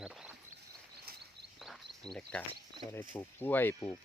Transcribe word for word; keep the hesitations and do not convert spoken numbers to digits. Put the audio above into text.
ครับ บรรยากาศก็ได้ปลูกกล้วยปลูก